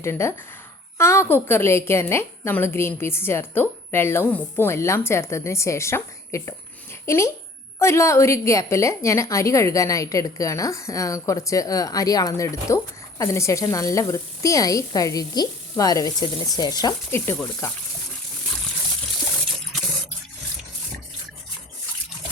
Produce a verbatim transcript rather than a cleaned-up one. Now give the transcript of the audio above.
ആ കുക്കറിലേക്ക് തന്നെ നമ്മൾ ഗ്രീൻ പീസ് ചേർത്തു. വെള്ളവും ഉപ്പും എല്ലാം ചേർത്തതിന് ശേഷം ഇട്ടു. ഇനി ഉള്ള ഒരു ഗ്യാപ്പിൽ ഞാൻ അരി കഴുകാനായിട്ട് എടുക്കുകയാണ്. കുറച്ച് അരി അളന്നെടുത്തു. അതിനുശേഷം നല്ല വൃത്തിയായി കഴുകി വാര വെച്ചതിന് ശേഷം ഇട്ട് കൊടുക്കാം.